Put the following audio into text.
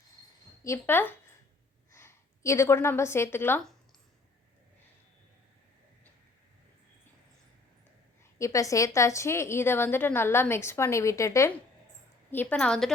இப்போ இது கூட நம்ம சேர்த்துக்கலாம். இப்போ சேர்த்தாச்சு. இதை வந்துட்டு நல்லா மிக்ஸ் பண்ணி விட்டுட்டு இப்போ நான் வந்துட்டு.